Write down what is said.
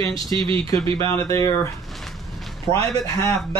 Inch TV could be mounted there. Private half